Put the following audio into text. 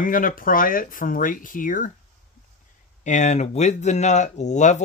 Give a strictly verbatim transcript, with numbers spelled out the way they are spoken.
I'm gonna pry it from right here, and with the nut level.